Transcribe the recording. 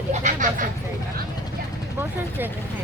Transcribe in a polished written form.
এখানে বসার জায়গা, বসার জায়গা, হ্যাঁ।